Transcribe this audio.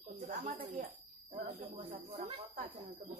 Cek ama teh kieu. Heeh, boga salaki orang kota cenah teu.